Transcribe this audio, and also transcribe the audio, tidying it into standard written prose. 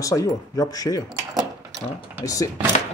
Saiu, ó. Já puxei, ó. Tá? Aí você